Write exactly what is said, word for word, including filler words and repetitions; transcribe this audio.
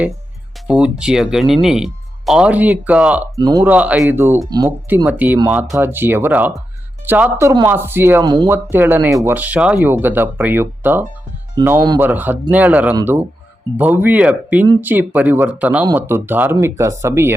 ಪೂಜ್ಯ ಗಣಿನಿ ಆರ್ಯಿಕ ನೂರ ಐದು ಮುಕ್ತಿಮತಿ ಮಾತಾಜಿಯವರ ಚಾತುರ್ಮಾಸ್ಯ ಮೂವತ್ತೇಳನೇ ವರ್ಷಾಯೋಗದ ಪ್ರಯುಕ್ತ ನವೆಂಬರ್ ಹದಿನೇಳರಂದು ಭವ್ಯ ಪಿಂಚಿ ಪರಿವರ್ತನಾ ಮತ್ತು ಧಾರ್ಮಿಕ ಸಭೆಯನ್ನು.